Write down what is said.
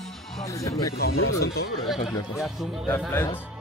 Med kamera og sånt òg, Det er flaut.